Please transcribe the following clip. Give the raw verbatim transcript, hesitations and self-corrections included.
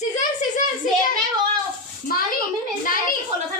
Scissor scissor scissor. मामी नानी। बोला था।